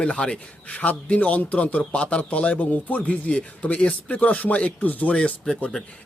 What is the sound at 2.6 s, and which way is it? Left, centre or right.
Speech, left.